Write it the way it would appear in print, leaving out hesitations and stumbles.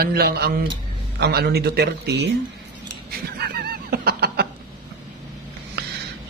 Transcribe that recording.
Lang ang ano ni Duterte.